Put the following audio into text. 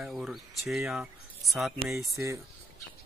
और 6 या 7 मई से।